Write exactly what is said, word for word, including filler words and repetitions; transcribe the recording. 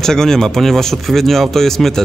Czego nie ma, ponieważ odpowiednio auto jest myte.